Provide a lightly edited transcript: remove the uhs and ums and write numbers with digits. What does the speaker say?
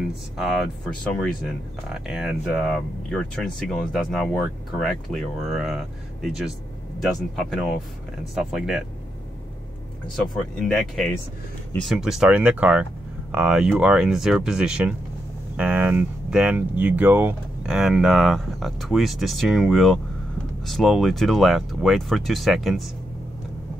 Out for some reason and your turn signals does not work correctly, or they just doesn't popping off and stuff like that. So in that case, you simply start in the car, you are in the zero position, and then you go and twist the steering wheel slowly to the left, wait for 2 seconds.